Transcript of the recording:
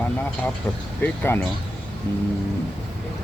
हा प्रत्येकानं.